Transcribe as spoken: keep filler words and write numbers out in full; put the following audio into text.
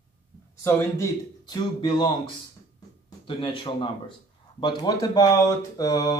So indeed, two belongs to natural numbers. But what about uh,